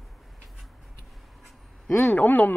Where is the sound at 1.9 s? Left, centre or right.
Left.